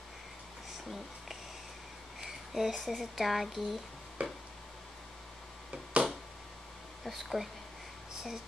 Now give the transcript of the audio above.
Snake. This is a doggy. A squid. This is a